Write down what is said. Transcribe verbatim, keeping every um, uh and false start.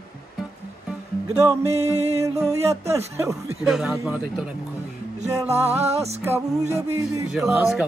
Kdo miluje, ten Kdo rád má, teď to nepochopí. Že láska může být i Že láska.